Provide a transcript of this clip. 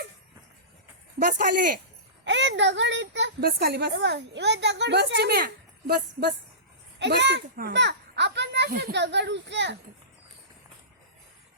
बस खाली. ए, दगड इथं. बस खाली, बस. ए बघ, दगड. बस चिम्या, बस बस बस तिथं. हा. आपण असं दगड उचल.